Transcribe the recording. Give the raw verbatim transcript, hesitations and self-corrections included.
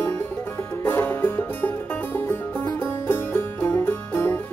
(no speech)